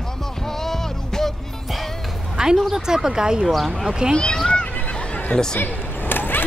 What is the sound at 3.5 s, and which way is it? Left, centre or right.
Speech, centre.